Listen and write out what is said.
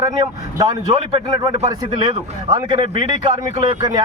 దాని జోలి పెట్టినటువంటి పరిస్థితి లేదు. అందుకనే బీడీ కార్మికుల యొక్క